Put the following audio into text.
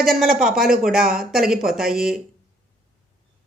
జన్మల పాపాలు కూడా తొలగిపోతాయి.